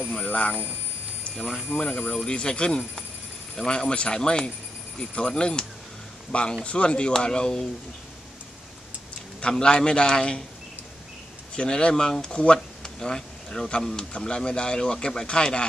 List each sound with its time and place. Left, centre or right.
0.3 s speech: left
1.3 s speech: centre
1.8 s speech: left
9.4 s speech: left
11.5 s speech: left
12.5 s a sound: centre
13.8 s speech: centre